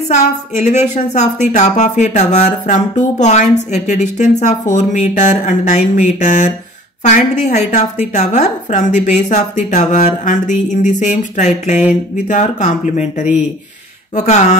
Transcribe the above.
Of elevations of the top of a tower from 2 points at a distance of 4 meter and 9 meter. Find the height of the tower from the base of the tower and in the same straight line with our complementary. ఒక